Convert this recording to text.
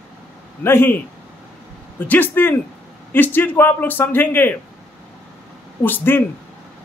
नहीं। तो जिस दिन इस चीज को आप लोग समझेंगे उस दिन।